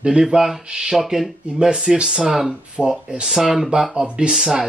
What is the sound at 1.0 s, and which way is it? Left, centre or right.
Speech, centre.